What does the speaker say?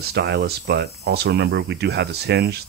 Stylus, but also remember we do have this hinge.